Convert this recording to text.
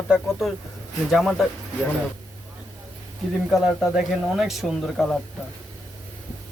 কত জামাটা ক্রিম কালারটা দেখেন, অনেক সুন্দর কালারটা।